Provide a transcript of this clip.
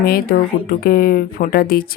মেয়ে তো কুট্টুকে ফোঁটা দিচ্ছে।